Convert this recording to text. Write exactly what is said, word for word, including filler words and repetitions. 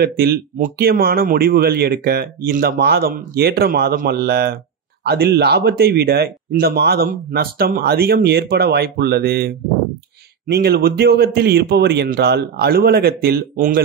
முக்கியமான முடிவுகள் எடுக்க இந்த மாதம் ஏற்ற மாதம் அல்ல. அதில் லாபத்தை விட இந்த மாதம் நஷ்டம் அதிகம் ஏற்பட வாய்ப்புள்ளது. நீங்கள் உத்தியோகத்தில் இருப்பவர் என்றால் அலுவலகத்தில் உங்கள்.